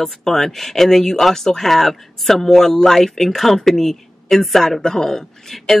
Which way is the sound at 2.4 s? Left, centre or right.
Centre.